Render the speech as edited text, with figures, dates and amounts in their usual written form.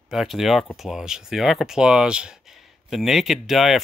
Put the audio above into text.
Back to the Aquaplaz. The Aquaplaz, the naked